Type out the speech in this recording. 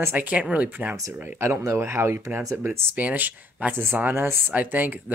I can't really pronounce it right. I don't know how you pronounce it, but it's Spanish. Matazanas, I think.